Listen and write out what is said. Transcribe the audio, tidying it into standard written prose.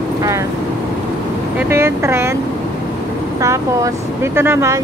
Ito yung tren. Tapos, dito naman.